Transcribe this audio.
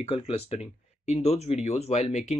Clustering. In those videos, while making